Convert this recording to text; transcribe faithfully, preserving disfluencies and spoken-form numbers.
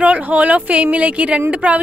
Role hall of ഫെയിമിലേക്ക് രണ്ട് പ്രാവശ്യം.